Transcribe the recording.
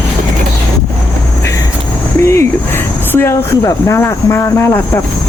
นี่เสื้อก็คือแบบน่ารักมาก น่ารักแบบ